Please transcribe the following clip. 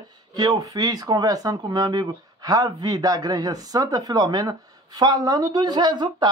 Que eu fiz conversando com meu amigo Ravi da Granja Santa Filomena, falando dos resultados.